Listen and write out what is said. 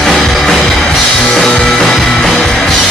(no speech)